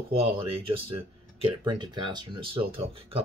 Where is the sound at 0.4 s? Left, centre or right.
Right.